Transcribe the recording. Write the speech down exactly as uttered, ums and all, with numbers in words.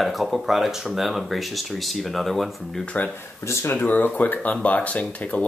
A couple products from them. I'm gracious to receive another one from Nutrend. We're just going to do a real quick unboxing, take a look.